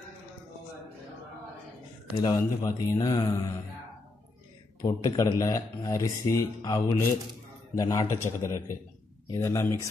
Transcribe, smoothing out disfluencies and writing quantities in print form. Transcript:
இதில் வந்து பார்த்திங்கன்னா பொட்டுக்கடலை, அரிசி, அவல், இந்த நாட்டு சக்கரை இருக்குது. இதெல்லாம் மிக்ஸ்.